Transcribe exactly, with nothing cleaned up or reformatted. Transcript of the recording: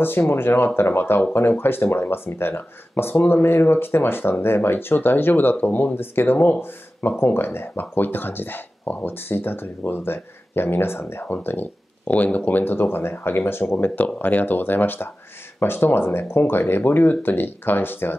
しいものじゃなかったらまたお金を返してもらいますみたいな、まあ、そんなメールが来てましたんで、まあ、一応大丈夫だと思うんですけども、まあ、今回ね、まあ、こういった感じで落ち着いたということで、いや、皆さんね、本当に応援のコメントとかね、励ましのコメントありがとうございました。まあ、ひとまずね、今回レボリュートに関しては